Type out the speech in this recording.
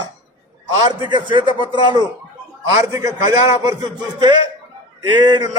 ఆర్థిక శ్వేతపత్రాలు, ఆర్థిక ఖజానా పరిస్థితి చూస్తే 7.